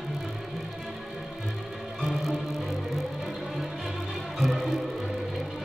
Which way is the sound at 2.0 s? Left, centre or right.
Centre.